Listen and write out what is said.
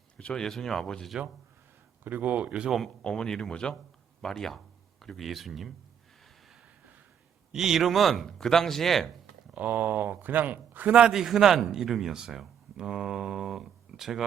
그렇죠? 예수님 아버지죠. 그리고 요셉 어머니 이름이 뭐죠? 마리아. 그리고 예수님. 이 이름은 그 당시에 그냥 흔하디 흔한 이름이었어요. 제가